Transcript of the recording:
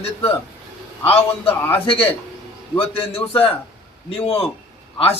ಆ ಒಂದು ಆಸೆಗೆ ಇವತ್ತಿನ ದಿವಸ ನೀವು ಆಸೆ.